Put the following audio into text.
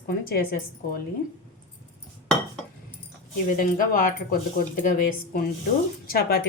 చేసేసుకోవాలి. ఈ విధంగా వాటర్ కొద్ది కొద్దిగా వేసుకుంటూ చపాతీ.